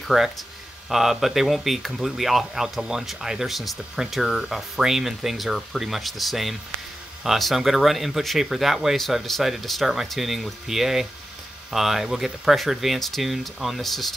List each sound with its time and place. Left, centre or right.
0.1 s speech: centre